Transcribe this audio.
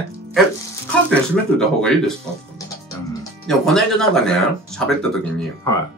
え、カーテン閉めといた方がいいですか？うん。でもこの間なんかね、喋った時に、はい。